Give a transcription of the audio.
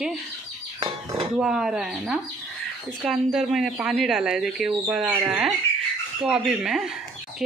धुआं आ रहा है ना, इसका अंदर मैंने पानी डाला है, देखिए उबल आ रहा है। तो अभी मैं।